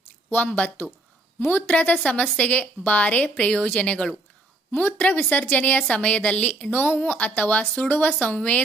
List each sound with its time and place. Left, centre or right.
0.3 s speech: left
4.7 s a woman's voice: left